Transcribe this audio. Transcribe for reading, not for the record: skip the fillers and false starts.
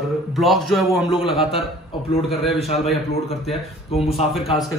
Blogs जो है वो हम लोग लगातार अपलोड कर रहे हैं, विशाल भाई अपलोड करते हैं, तो मुसाफिर कार्स का।